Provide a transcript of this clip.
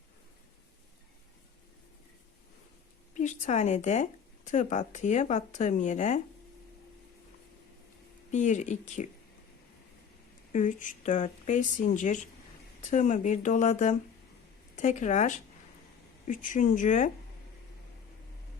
Bir tane de tığ battıyı battığım yere 1 2 3 4 5 zincir, tığımı bir doladım. Tekrar üçüncü.